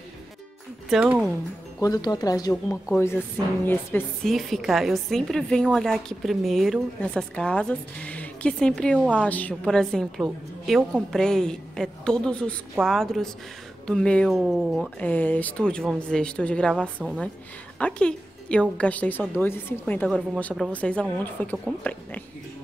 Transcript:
Então, quando eu tô atrás de alguma coisa assim específica, eu sempre venho olhar aqui primeiro nessas casas, que sempre eu acho. Por exemplo, eu comprei todos os quadros do meu estúdio, vamos dizer, estúdio de gravação, né? Aqui. Eu gastei só 2,50. Agora eu vou mostrar pra vocês aonde foi que eu comprei, né?